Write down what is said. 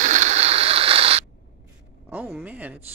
Oh man, it's